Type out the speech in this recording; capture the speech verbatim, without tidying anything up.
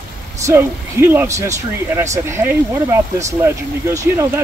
So he loves history, and I said, hey, what about this legend? He goes, you know, that.